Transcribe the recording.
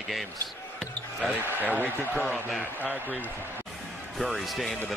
Games. I think we concur on that. I agree with you. Curry staying to the